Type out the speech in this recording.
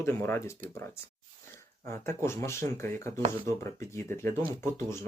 Будемо раді співпраці. Також машинка, яка дуже добре підійде для дому, потужна.